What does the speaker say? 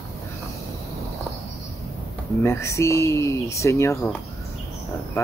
Merci Seigneur.